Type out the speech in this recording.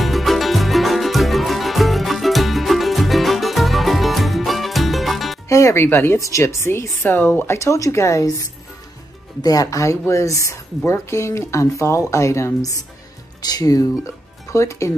Hey everybody, it's Gypsy. So I told you guys that I was working on fall items to put in